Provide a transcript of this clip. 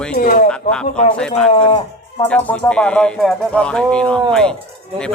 โจตัดภาพตอนใส่บาตรขึ้น มาทำบุญตักบาตร108นะครับ ต่อให้พี่น้องใหม่ใน